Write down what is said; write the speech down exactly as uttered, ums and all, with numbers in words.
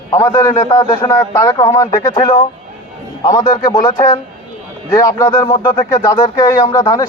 আমাদের নেতা দেশনায়ক তারেক রহমান ডেকেছিল, আমাদেরকে বলেছেন যে আপনাদের মধ্য থেকে যাদেরকেই আমরা ধানের।